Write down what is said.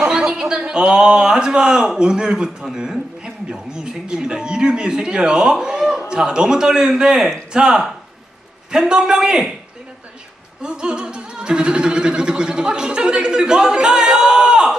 많이 기다렸다. 하지만 오늘부터는 팬명이 생깁니다. 이름이 생겨요. 자, 너무 떨리는데, 자, 팬덤명이 내가 떨려. 두구두구두구두구두구두구. 아, 긴장되겠네. 뭔가요?